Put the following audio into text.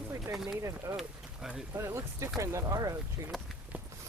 Like their native oak, but it looks different than our oak trees.